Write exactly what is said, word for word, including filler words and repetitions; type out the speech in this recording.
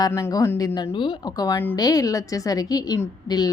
దారుణంగా ఉండిందండి. ఒక వన్ డే ఇల్లు వచ్చేసరికి.